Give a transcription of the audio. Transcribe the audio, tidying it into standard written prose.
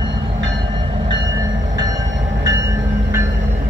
(no speech)